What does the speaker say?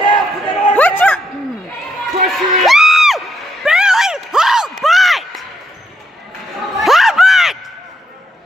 Put your... Pressure it! Woo! Bailey, hold butt! Hold butt!